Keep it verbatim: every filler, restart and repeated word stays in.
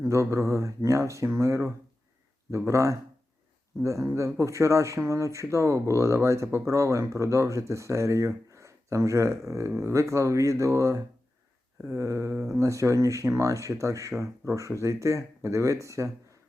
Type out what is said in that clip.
Доброго дня, всім миру, добра. Да, да, по вчорашньому, ну, чудово було. Давайте попробуємо продовжити серію. Там вже е, виклав відео е, на сьогоднішні матчі, так що прошу зайти, подивитися.